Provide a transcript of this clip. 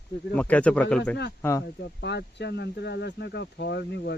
मक्याचा प्रकल्प आहे. हां. 5च्या नंतर आलास ना का फवारणी.